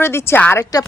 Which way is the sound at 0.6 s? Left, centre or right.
Left.